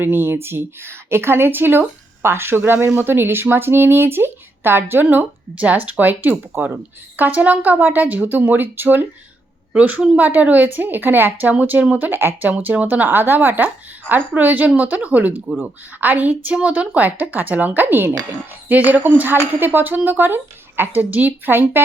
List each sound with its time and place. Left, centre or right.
0.0 s speech: right